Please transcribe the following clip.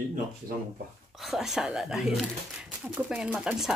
Non, ils en ont pas. Wah, salah dah ya. Aku pengen makan.